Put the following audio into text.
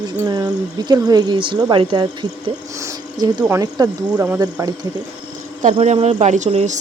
বিকেল হয়ে গিয়েছিলো বাড়িতে আর ফিরতে, যেহেতু অনেকটা দূর আমাদের বাড়ি থেকে। তারপরে আমরা বাড়ি চলে এসেছি।